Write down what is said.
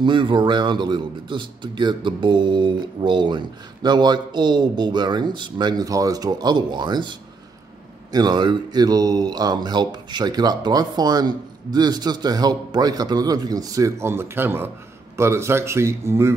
Move around a little bit just to get the ball rolling. Now, like all ball bearings, magnetised or otherwise, you know, it'll help shake it up. But I find this just to help break up, and I don't know if you can see it on the camera, but it's actually